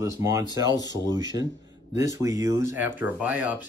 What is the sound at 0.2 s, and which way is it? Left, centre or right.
Speech, centre.